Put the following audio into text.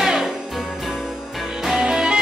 (no speech)